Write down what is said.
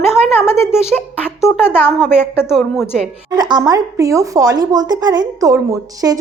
মনে হয় না আমাদের দেশে এতটা দাম হবে একটা তরমুজের। আর আমার প্রিয় ফলই বলতে পারেন তরমুজ, সেই।